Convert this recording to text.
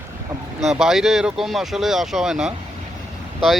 বাইরে এরকম আসলে আসা হয় না, তাই।